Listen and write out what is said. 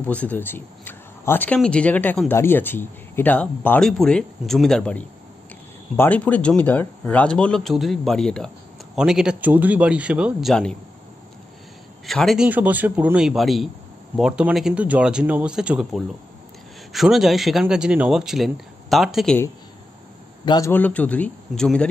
উপস্থিত হয়েছি। আজকে আমি যে জায়গাটা এখন দাঁড়িয়ে আছি এটা বারুইপুরের জমিদার বাড়ি। বারুইপুরের জমিদার রাজবল্লভ চৌধুরীর বাড়ি এটা। অনেকে এটা চৌধুরী বাড়ি হিসেবেও জানে। 350 বছরের পুরনো এই বাড়ি বর্তমানে কিন্তু জরাজীর্ণ অবস্থায় চোখে পড়ল। শোনা যায় সেখানকার যিনি নবাব ছিলেন তার থেকে রাজবল্লভ চৌধুরী জমিদারি।